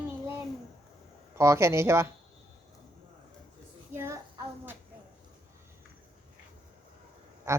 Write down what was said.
มีเล่น พอแค่นี้ใช่ปะ เยอะเอาหมดเลย อ่ะ